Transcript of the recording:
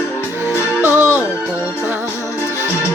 O popatrz.